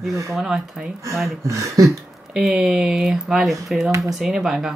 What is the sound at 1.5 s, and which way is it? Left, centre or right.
Speech, right.